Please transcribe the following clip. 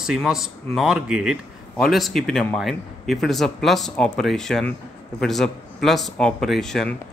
CMOS NOR gate, always keep in your mind, if it is a plus operation,